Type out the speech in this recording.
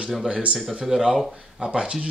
Dentro da Receita Federal, a partir de